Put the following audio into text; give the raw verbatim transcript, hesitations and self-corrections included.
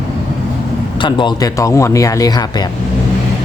ท่านบอกแต่ต่องวดนี่ยายเลขห้าแปด